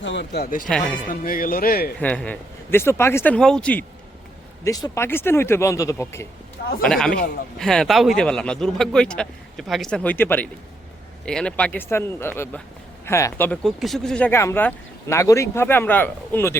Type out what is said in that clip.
কথাবার্তা, দেশটা পাকিস্তান হয়ে গেল রে। হ্যাঁ হ্যাঁ, দেশ তো পাকিস্তান হওয়া উচিত, দেশ তো পাকিস্তান হইতে হবে অন্তত পক্ষে। মানে আমি হ্যাঁ তাও হইতে পারলাম না, দুর্ভাগ্য এটা যে পাকিস্তান হইতে পারিনি। এখানে পাকিস্তান, হ্যাঁ, তবে কিছু কিছু জায়গায় আমরা নাগরিকভাবে আমরা উন্নতি।